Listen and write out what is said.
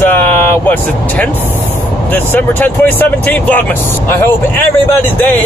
What's the 10th? December 10th, 2017, Vlogmas. I hope everybody's day